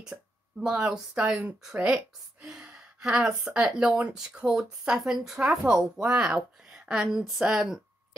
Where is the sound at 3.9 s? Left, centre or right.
Centre.